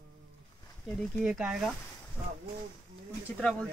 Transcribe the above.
ये देखिए एक आएगा विचित्रा बोलते।